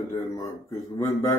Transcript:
Denmark, because we went back.